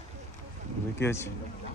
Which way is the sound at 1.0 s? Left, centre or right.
Centre.